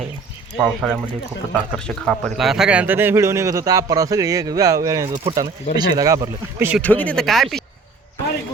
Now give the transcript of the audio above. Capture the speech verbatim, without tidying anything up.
पावसाळ्यामध्ये खूपच आकर्षक हा परिसर. सगळ्यांचा ते व्हिडिओ निघत होता. अपरा सगळे एक वेळा फुटानं पिशवीला घाबरलं. पिशवी ठेव की तिथं काय पिशवी.